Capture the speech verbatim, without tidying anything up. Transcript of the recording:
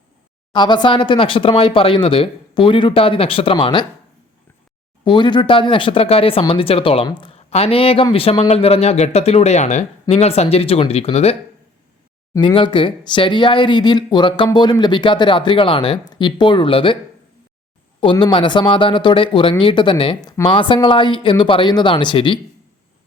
അവസാനത്തെ നക്ഷത്രമായി പറയുന്നത് പൂരുരുട്ടാതി നക്ഷത്രമാണ്. പൂരുരുട്ടാതി നക്ഷത്രക്കാരെ സംബന്ധിച്ചിടത്തോളം അനേകം വിഷമങ്ങൾ നിറഞ്ഞ ഘട്ടത്തിലൂടെയാണ് നിങ്ങൾ സഞ്ചരിച്ചു കൊണ്ടിരിക്കുന്നത്. നിങ്ങൾക്ക് ശരിയായ രീതിയിൽ ഉറക്കം പോലും ലഭിക്കാത്ത രാത്രികളാണ് ഇപ്പോഴുള്ളത്. ഒന്ന് മനസമാധാനത്തോടെ ഉറങ്ങിയിട്ട് തന്നെ മാസങ്ങളായി എന്ന് പറയുന്നതാണ് ശരി.